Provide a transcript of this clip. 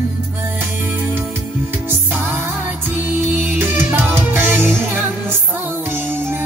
Vầy. Xa chi bao cánh ngăn sâu.